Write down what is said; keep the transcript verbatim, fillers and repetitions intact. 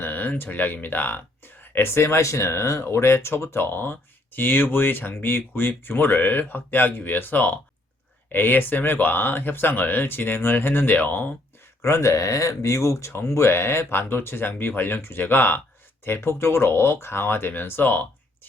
전략입니다. 에스엠아이씨는 올해 초부터 디유브이 장비 구입 규모를 확대하기 위해서 에이에스엠엘과 협상을 진행을 했는데요. 그런데 미국 정부의 반도체 장비 관련 규제가 대폭적으로 강화되면서